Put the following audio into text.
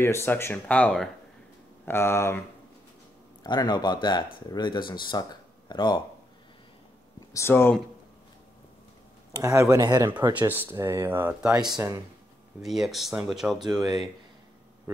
Suction power. I don't know about that. It really doesn't suck at all. So I had went ahead and purchased a Dyson VxSlim, which I'll do a